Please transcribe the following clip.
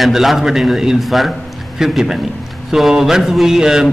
And the last button is for 50 penny. So once we